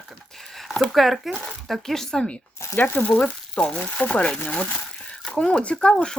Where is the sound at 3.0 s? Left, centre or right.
Left.